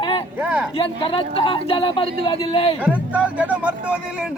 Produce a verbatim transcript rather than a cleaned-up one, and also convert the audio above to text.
ஏன்? என் கரத்தால் ஜலம் அருந்துவதில்லை. கரத்தால் ஜடம் மருந்துவதில்லை.